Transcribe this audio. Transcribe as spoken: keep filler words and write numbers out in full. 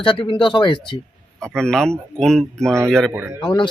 ছাত্রীবৃন্দ সবাই এসেছি। আপনার নাম, কোন ইয়ারে পড়েন? আমার নাম।